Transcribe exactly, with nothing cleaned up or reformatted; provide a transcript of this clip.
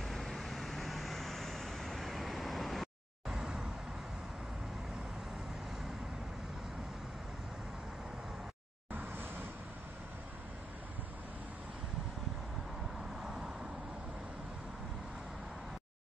(no speech)